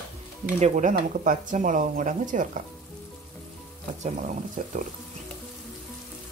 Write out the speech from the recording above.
ഇതിന്റെ കൂടെ നമുക്ക് പച്ചമുളകും കൂടെ അങ്ങ് ചേർക്കാം. പച്ചമുളകും കൂടെ ചേർത്ത് കൊടുക്കാം.